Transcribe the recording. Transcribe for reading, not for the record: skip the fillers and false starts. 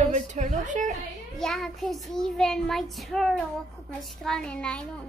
Have a turtle shirt? Yeah, because even my turtle was gone and I don't